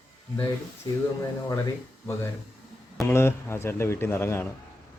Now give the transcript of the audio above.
എന്തായാലും ചെയ്തു തന്നതിന് വളരെ ഉപകാരം. നമ്മൾ ആ ചേട്ടന്റെ വീട്ടിൽ നിന്ന് ഇറങ്ങുകയാണ്.